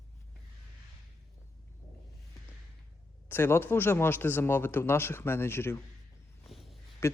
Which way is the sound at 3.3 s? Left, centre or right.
Left.